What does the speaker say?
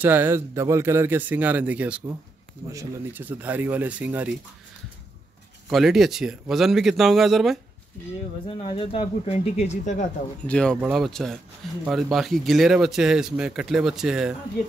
अच्छा है, double colour के सिंगार हैं, देखिए इसको माशाल्लाह, नीचे से धारी वाले सिंगारी, क्वालिटी अच्छी है। वज़न भी कितना होगा अज़हर भाई? ये वज़न आ जाता है आपको 20 kg तक आता है। जी हाँ, बड़ा बच्चा है। और बाकी गिलेरे बच्चे हैं इसमें, कटले बच्चे हैं। ये।